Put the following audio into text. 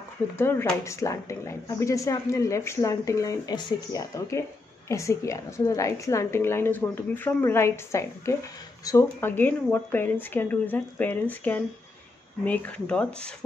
With the right slanting line. अभी जैसे आपने left slanting line ऐसे किया था, okay, ऐसे किया था, so the right slanting line is going to be from right side, okay. So again what parents can do is that parents can make dots.